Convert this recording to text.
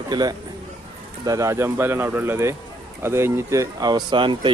രാജമ്പാലാണ് അവിടെ ഉള്ളത്. അത് കഴിഞ്ഞിട്ട് അവസാനത്തെ.